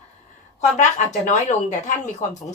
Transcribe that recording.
ความรักอาจจะน้อยลงแต่ท่านมีความสง